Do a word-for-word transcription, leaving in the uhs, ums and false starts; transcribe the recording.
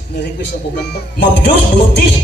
Ni-request ako kanta. Mabdos, buntis.